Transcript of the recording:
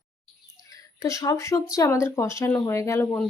তো সব সবজি আমাদের কষানো হয়ে গেল বন্ধু।